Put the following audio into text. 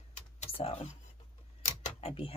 So I'd be